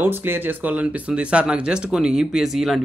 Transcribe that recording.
Doubts clear చేసుకోవాలనిపిస్తుంది sir, నాకు just కొన్ని UPSC ఇలాంటి.